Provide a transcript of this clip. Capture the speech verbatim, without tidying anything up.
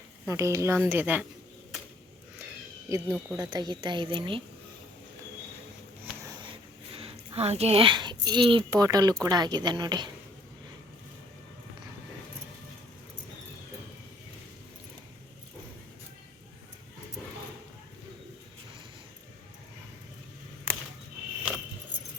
ನೋಡಿ, ಇಲ್ಲೊಂದಿದೆ, ಇದನ್ನು ಕೂಡ ತೆಗಿತಾ ಇದ್ದೀನಿ. ಹಾಗೆ ಈ ಪಾಟಲ್ಲೂ ಕೂಡ ಆಗಿದೆ ನೋಡಿ.